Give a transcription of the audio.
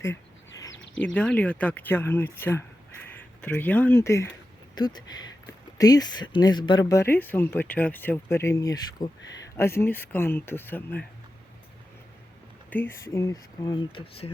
І далі отак тягнуться троянди. Тут тис не з барбарисом почався в переміжку, а з міскантусами. Тис і міскантуси.